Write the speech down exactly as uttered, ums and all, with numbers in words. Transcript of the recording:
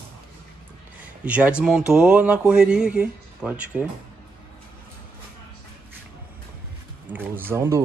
E já desmontou na correria aqui, pode crer. Golzão do...